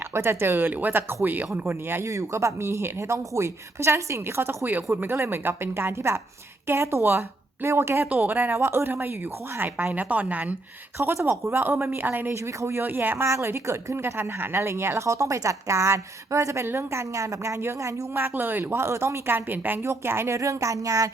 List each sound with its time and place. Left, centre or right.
0.1 s a woman's voice: right
1.6 s a woman's voice: right
8.1 s a woman's voice: right
11.0 s a woman's voice: right
12.3 s a woman's voice: right
12.8 s a woman's voice: right
20.4 s speech: right